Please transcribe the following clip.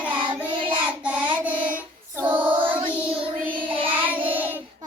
விளக்கது சோதி உள்ளது.